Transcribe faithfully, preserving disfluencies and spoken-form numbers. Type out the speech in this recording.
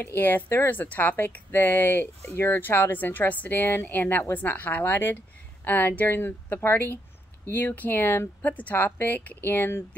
If there is a topic that your child is interested in and that was not highlighted uh, during the party, you can put the topic in.